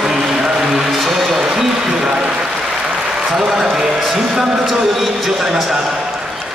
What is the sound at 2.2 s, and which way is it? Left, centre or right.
Applause, centre.